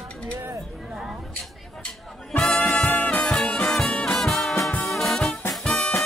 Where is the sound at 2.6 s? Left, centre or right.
Left.